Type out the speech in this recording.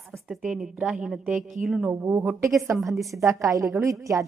ಅಸ್ವಸ್ಥತೆ, ನಿದ್ರಾಹೀನತೆ, ಕೀಲು ನೋವು, ಹೊಟ್ಟೆಗೆ ಸಂಬಂಧಿಸಿದ ಕಾಯಿಲೆಗಳು ಇತ್ಯಾದಿ.